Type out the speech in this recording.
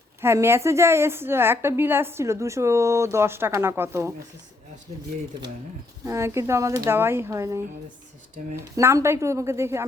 হ্যাঁ, মেসেজে একটা বিল আসছিল 210 টাকা না কত। মেসেজ আসলে দিয়ে দিতে পারেন, হ্যাঁ। হ্যাঁ, কিন্তু আমাদের দেওয়াই হয় নাই। আমাদের সিস্টেমে। নামটা একটু আমাকে দেখে।